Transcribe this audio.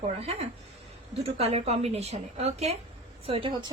করা, হ্যাঁ, দুটো কালার কম্বিনেশনে। ওকে, সো এটা হচ্ছে।